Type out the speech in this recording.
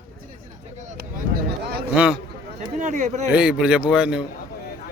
ఏ ఇప్పుడు చెప్పు నువ్వు.